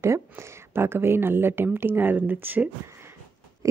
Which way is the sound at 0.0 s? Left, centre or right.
Right.